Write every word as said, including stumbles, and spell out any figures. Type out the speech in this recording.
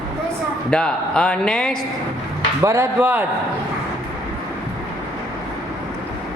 Da. Next Bharadwaj.